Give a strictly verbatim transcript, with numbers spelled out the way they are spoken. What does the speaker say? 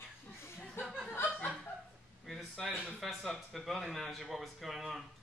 We, we decided to fess up to the building manager what was going on.